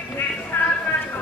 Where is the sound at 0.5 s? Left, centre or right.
Left.